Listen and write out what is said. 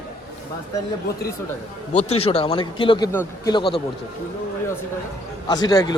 বাস্তা নিলে 3200 টাকা। 3200 টাকা, মানে কিলো কত পড়ছে? কিলো ওই 80 টাকা। 80 টাকা কিলো।